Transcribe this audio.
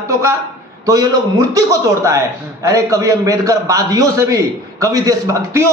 का, तो ये लोग मूर्ति को तोड़ता है। अरे कभी अम्बेडकर वादियों से भी, कभी देशभक्तियों।